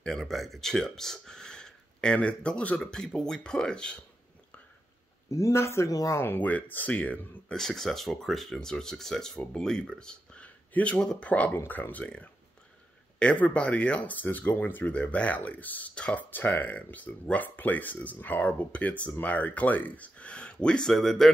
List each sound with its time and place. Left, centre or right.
0.0 s speech: centre
5.3 s speech: left
5.9 s speech: left
6.1 s speech: left
7.5 s speech: centre
11.5 s speech: left
16.3 s speech: left; by 21.3 s centre